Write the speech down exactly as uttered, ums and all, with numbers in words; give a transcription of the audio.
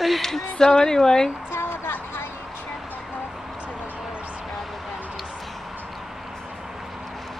So anyway. Tell about how you trim the hoof to the horse rather than just.